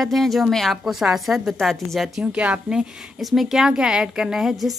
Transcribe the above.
हैं जो मैं आपको साथ साथ बताती जाती हूँ कि आपने इसमें क्या क्या ऐड करना है। जिस।